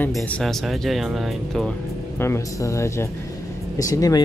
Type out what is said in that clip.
Biasa saja yang lain tuh. Biasa saja. Di sini.